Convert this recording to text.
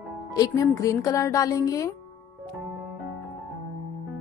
एक में हम ग्रीन कलर डालेंगे।